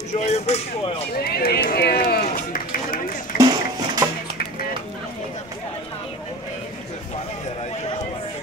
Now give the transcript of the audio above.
Enjoy your fish boil. Thank you.